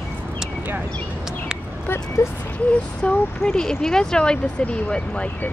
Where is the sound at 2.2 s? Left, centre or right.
Left.